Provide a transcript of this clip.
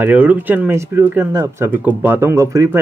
YouTube channel में इस video के अंदर आप सभी को बताऊंगा फ्री फायर।